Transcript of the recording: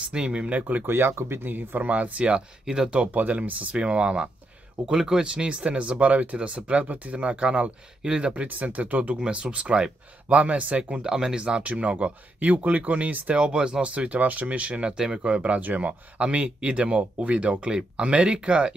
Snimim nekoliko jako bitnih informacija i da to podelim sa svima vama. Ukoliko već niste, ne zaboravite da se pretplatite na kanal ili da pritisnete to dugme subscribe. Vama je sekund, a meni znači mnogo. I ukoliko niste, obavezno ostavite vaše mišljenje na teme koje obrađujemo. A mi idemo u videoklip. Amerika.